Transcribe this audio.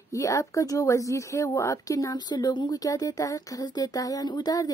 ये आपका जो वजीर है वो आपके नाम से लोगों को क्या देता है? कर्ज देता है, यानी उधार।